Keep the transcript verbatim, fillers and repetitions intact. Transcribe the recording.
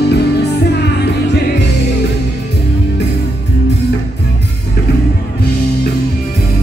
On a sunny day.